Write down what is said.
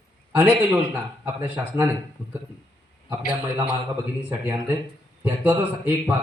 अनेक योजना आपल्या शासनाने आपल्या महिला माता भगिनीसाठी आणले, त्यातच एक भाग.